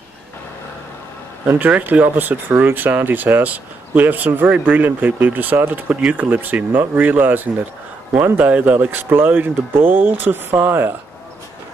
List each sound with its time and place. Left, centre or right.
1.7 s speech: right